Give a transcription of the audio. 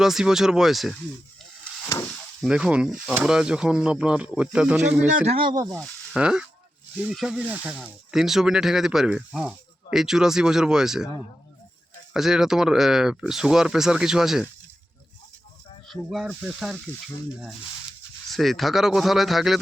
84 বছর বয়সে। দেখুন, আমরা যখন আপনার অত্যাধুনিক মেশিন। ঠেঙাবো বাপ। হ্যাঁ। 300 বিনা ঠেঙাবো। 300 বিনে ঠেকাতে পারবে? হ্যাঁ। এই 84 বছর বয়সে? হ্যাঁ। আচ্ছা, এটা তোমার সুগার প্রেশার কিছু আছে? সুগার প্রেশার কিছুই নাই। সেই থাকারও কথা নয়, থাকলে।